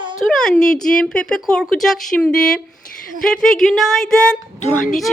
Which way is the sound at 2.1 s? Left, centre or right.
Centre.